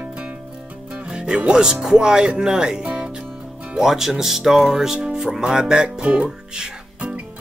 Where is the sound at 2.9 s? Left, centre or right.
Centre.